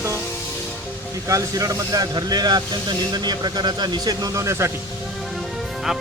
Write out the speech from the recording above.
की काल शिरडमधल्या घडलेल्या अत्यंत निंदनीय प्रकाराचा निषेध नोंदवण्यासाठी.